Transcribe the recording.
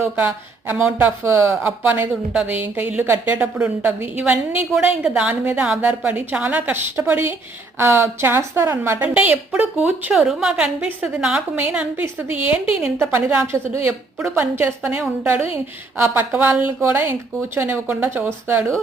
ఒక amount of అప్పు అనేది ఉంటుంది, ఇంకా ఇల్లు కట్టేటప్పుడు ఉంటుంది. ఇవన్నీ కూడా ఇంకా దాని మీద ఆధారపడి చాలా కష్టపడి చేస్తారనమాట. అంటే ఎప్పుడు కూర్చోరు. మాకు అనిపిస్తుంది, నాకు మెయిన్ అనిపిస్తుంది, ఏంటి ఈయన ఇంత పని రాక్షసుడు, ఎప్పుడు పని చేస్తూనే ఉంటాడు, ఆ పక్క వాళ్ళని కూడా ఇంక కూర్చొనివ్వకుండా చూస్తాడు.